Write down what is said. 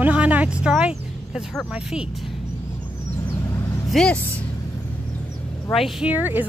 You know how it's dry? Because it hurt my feet. This right here is